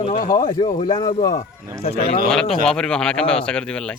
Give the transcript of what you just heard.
হয়, হইলা ন। তোঁয়ারা তো হোয়া ফরিবো, হনো এক্কান ব্যবস্থা গরি দিবার লাই।